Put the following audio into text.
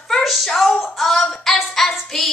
First show of SSP.